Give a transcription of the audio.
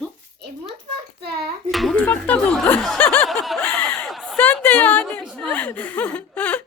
Mutfakta. Mutfakta buldum. Sen de yani. Pişman oldum.